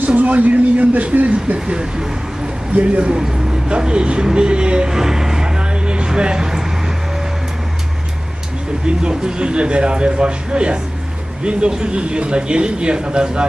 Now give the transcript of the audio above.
O zaman 20-25 bine gitmek gerekiyor. Geriye doğru. Tabii şimdi sanayileşme işte 1900 ile beraber başlıyor ya. 1900 yılına gelinceye kadar zaten.